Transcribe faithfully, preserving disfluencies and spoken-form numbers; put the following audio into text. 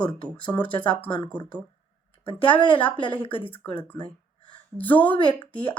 करतो, समोरच्याचा अपमान करतो, पण त्यावेळेला आपल्याला हे कधीच कळत नाही. जो व्यक्ती.